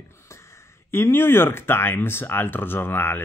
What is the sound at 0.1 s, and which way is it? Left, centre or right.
Speech, left.